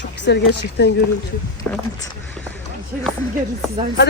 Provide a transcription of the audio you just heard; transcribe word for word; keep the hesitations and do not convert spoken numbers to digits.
Çok güzel gerçekten görüntü. Evet. Hadi.